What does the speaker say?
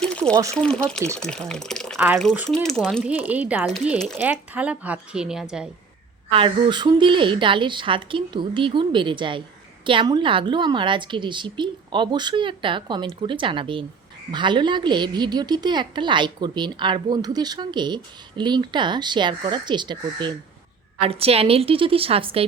কিন্তু অসম্ভব টেস্টি হয়। আর রসুনের গন্ধে এই ডাল দিয়ে এক থালা ভাত খেয়ে নেওয়া যায়। আর রসুন দিলেই ডালের স্বাদ কিন্তু দ্বিগুণ বেড়ে যায়। কেমন লাগলো আমার আজকের রেসিপি অবশ্যই একটা কমেন্ট করে জানাবেন। ভালো লাগলে ভিডিওটিতে একটা লাইক করবেন আর বন্ধুদের সঙ্গে লিঙ্কটা শেয়ার করার চেষ্টা করবেন। আর চ্যানেলটি যদি সাবস্ক্রাইব